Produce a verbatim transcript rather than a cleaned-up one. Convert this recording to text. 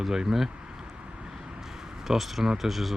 Zajmy. Ta strona też jest.